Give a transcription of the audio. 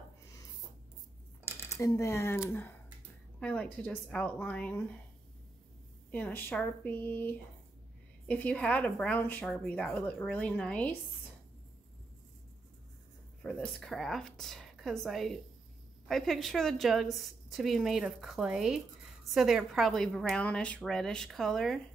And then I like to just outline in a Sharpie. If you had a brown Sharpie, that would look really nice for this craft, because I picture the jugs to be made of clay, so they're probably brownish, reddish color.